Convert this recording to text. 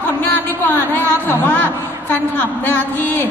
ผลงานดีกว่านะคะเผื่อว่าแฟนคลับนะคะที่